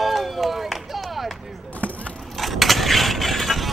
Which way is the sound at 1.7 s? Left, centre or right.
Left.